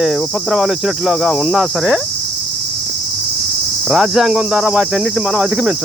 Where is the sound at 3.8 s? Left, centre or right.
Centre.